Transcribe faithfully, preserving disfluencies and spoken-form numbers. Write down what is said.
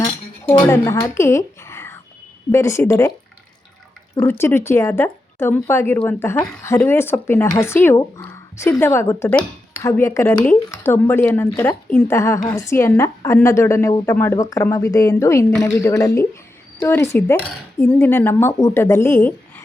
ಹೋಳನ್ನು ಹಾಕಿ ಬೆರೆಸಿದರೆ ರುಚಿ ರುಚಿಯಾದ ತಂಪಾಗಿರುವಂತಹ ಹರಿವೆ ಸೊಪ್ಪಿನ ಹಸಿಯು ಸಿದ್ಧವಾಗುತ್ತದೆ. ಹವ್ಯಕರಲ್ಲಿ ತಂಬುಳಿಯ ನಂತರ ಇಂತಹ ಹಸಿಯನ್ನು ಅನ್ನದೊಡನೆ ಊಟ ಮಾಡುವ ಕ್ರಮವಿದೆ ಎಂದು ಹಿಂದಿನ ವಿಡಿಯೋಗಳಲ್ಲಿ ತೋರಿಸಿದ್ದೆ. ಇಂದಿನ ನಮ್ಮ ಊಟದಲ್ಲಿ.